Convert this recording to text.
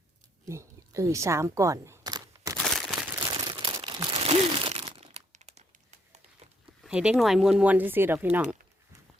นี่เออสามก้อน ให้เด็กหน่อยมวนๆซื่อๆดอกพี่น้อง